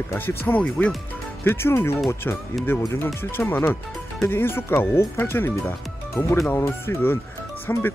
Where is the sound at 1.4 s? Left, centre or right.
Left.